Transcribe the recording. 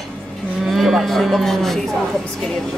But like, obviously she's like a proper skinny.